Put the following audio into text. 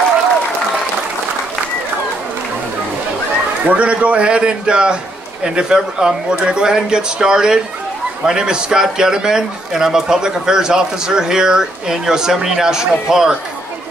We're going to go ahead and we're going to go ahead and get started. My name is Scott Getterman, and I'm a public affairs officer here in Yosemite National Park.